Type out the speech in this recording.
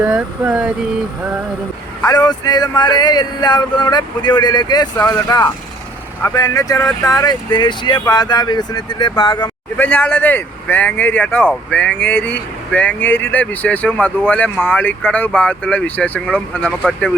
പരിഹാരം. ഹലോ സ്നേഹിതന്മാരെ, എല്ലാവർക്കും നമ്മുടെ പുതിയ വീഡിയോയിലേക്ക് സ്വാഗതം കേട്ടോ. അപ്പൊ NH 66 ദേശീയ പാത വികസനത്തിന്റെ ഭാഗം. ഇപ്പൊ ഞാനുള്ളത് വേങ്ങേരി കേട്ടോ. വേങ്ങേരിയുടെ വിശേഷവും അതുപോലെ മാളിക്കടവ് ഭാഗത്തുള്ള വിശേഷങ്ങളും നമുക്കൊറ്റ.